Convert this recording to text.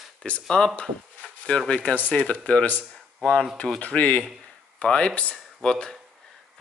This up. There we can see that there is 1, 2, 3 pipes what